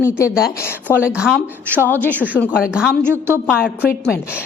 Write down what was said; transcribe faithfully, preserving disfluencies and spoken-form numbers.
নিতে দেয়, ফলে ঘাম সহজে শোষণ করে। ঘামযুক্ত পায়ের ট্রিটমেন্ট।